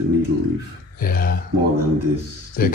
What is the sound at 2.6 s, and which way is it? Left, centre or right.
Speech, left.